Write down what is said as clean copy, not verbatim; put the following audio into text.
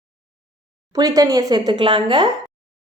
புளித்தண்ணியை சேர்த்துக்கலாங்க.